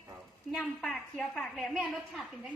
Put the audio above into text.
ครับ ยำปากเขียวปากแหลมแม่รสชาติเป็นยัง